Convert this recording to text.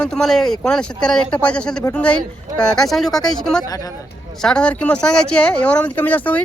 तुम्हाला कोणाला शेतकऱ्याला एकटं पाहिजे असेल तर भेटून जाईल. काय सांगली हो काका याची किंमत? 60,000 किंमत सांगायची आहे. व्यवहारामध्ये कमी जास्त होईल.